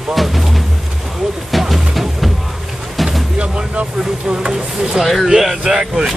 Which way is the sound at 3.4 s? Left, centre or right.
Right.